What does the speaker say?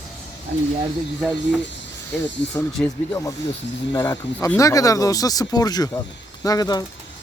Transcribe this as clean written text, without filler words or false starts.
Hani yerde güzelliği evet insanı cezbediyor ama biliyorsun bizim merakımız kuşun Abi ne kadar da havada olsa sporcu. Tabii. Ne kadar.